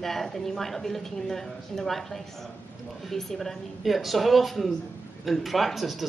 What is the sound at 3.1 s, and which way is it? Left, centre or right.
A woman's voice, centre.